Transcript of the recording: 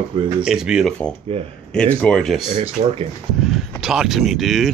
It's beautiful. Yeah. It's gorgeous. And it's working. Talk to me, dude.